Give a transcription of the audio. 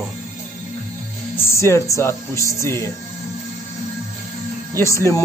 Сердце отпусти. Если.